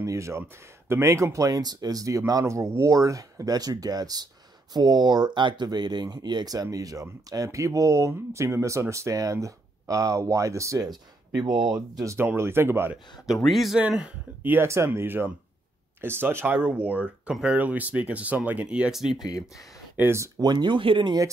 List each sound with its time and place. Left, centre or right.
0.0 s speech: right
10.9 s speech: right
12.2 s speech: right
13.3 s speech: centre
13.7 s speech: centre
14.5 s speech: right; by 19.2 s centre
20.0 s speech: right
20.3 s speech: right